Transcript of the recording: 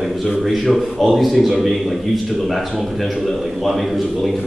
Reserve ratio. All these things are being like used to the maximum potential that like lawmakers are willing to.